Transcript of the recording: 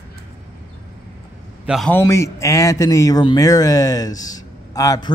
The homie Anthony Ramirez. I